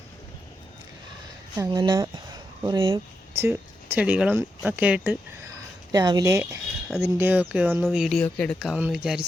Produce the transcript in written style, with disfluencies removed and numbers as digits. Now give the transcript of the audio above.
അങ്ങനെ കുറേ ചെടികളും ഒക്കെ ആയിട്ട് രാവിലെ അതിന്റെയൊക്കെ ഒന്ന് വീഡിയോ ഒക്കെ എടുക്കാമെന്ന് വിചാരിച്ചു.